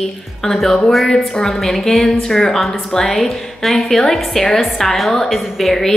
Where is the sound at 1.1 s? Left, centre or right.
Centre.